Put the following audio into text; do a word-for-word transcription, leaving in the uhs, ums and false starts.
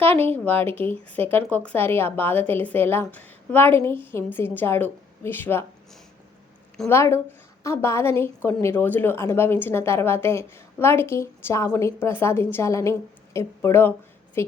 కానీ వాడికి సెకండ్కొకసారి ఆ బాధ తెలిసేలా వాడిని హింసించాడు విశ్వ. వాడు ఆ బాధని కొన్ని రోజులు అనుభవించిన తర్వాతే వాడికి చావుని ప్రసాదించాలని ఎప్పుడో ఫిక్స్.